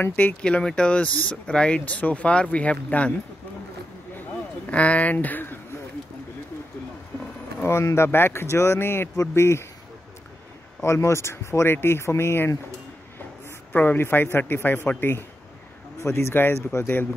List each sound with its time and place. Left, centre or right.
0.0 s speech: left
4.2 s a sound: centre
7.9 s speech: left
10.8 s speech: left
13.7 s speech: left
16.0 s speech: left